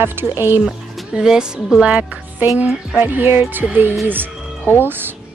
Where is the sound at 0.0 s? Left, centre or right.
Right.